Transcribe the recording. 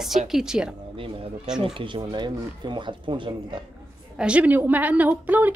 كيتيرا. ديما هادو كاملين كيجيو هنايا فيهم واحد البونجه من الداخل. عجبني، ومع انه plat.